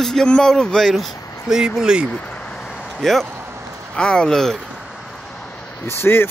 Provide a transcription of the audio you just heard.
Your motivators, please believe it. Yep, all of it. You see it?